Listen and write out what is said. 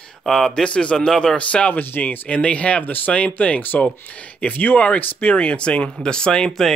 This is another Salvage Jeans, and they have the same thing. So if you are experiencing the same thing,